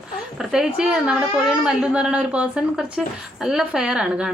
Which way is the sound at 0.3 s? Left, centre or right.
Centre.